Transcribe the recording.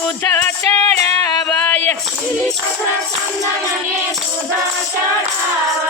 દૂધ ચડાવાય. બીલીપત્ર ચંદનને દૂધ ચડાવાય.